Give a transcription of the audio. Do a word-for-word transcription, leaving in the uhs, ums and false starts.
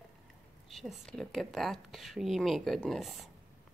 Just look at that creamy goodness.